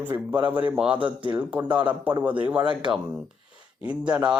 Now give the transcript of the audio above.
பிப்ரவரி மாதத்தில் கொண்டாடப்படுவது வழக்கம். இந்த நாள்.